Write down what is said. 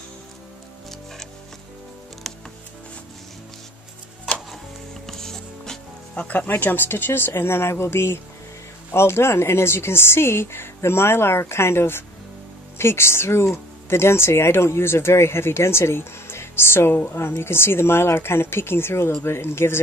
I'll cut my jump stitches and then I will be all done. And as you can see, the Mylar kind of peeks through the density. I don't use a very heavy density, so you can see the Mylar kind of peeking through a little bit and gives